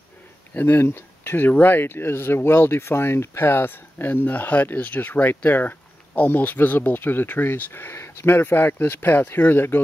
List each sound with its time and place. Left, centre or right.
0.6 s speech: left
8.3 s speech: left